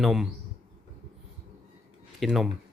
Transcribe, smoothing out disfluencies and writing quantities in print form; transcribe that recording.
นม กินนม